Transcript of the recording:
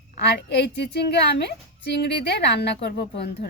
আর এই চিচিঙ্গে আমি চিংড়ি দিয়ে রান্না করব বন্ধুরা।